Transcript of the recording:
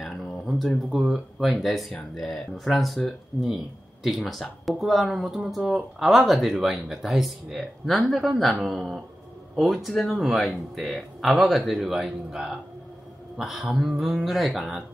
本当に僕ワイン大好きなんで、フランスに行ってきました。僕はもともと泡が出るワインが大好きで、なんだかんだお家で飲むワインって泡が出るワインが、まあ半分ぐらいかな。